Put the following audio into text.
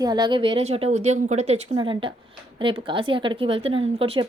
అలాగే వేరే చోట ఉద్యోగం కూడా తెచ్చుకున్నాడంట. రేపు కాశీ అక్కడికి వెళ్తున్నానని కూడా చెప్పాడు.